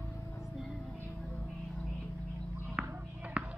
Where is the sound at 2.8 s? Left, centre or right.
Centre.